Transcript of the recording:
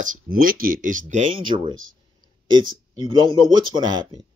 That's wicked. It's dangerous. You don't know what's going to happen.